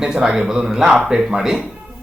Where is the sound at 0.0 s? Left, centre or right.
Centre.